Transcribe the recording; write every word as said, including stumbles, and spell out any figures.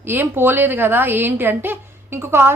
ఏం పోలేదు కదా ఏంటి అంటే ఇంకొక.